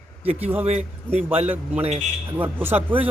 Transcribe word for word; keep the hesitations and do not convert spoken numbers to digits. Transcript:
যে কীভাবে উনি বাইরে মানে একবার বসার প্রয়োজন।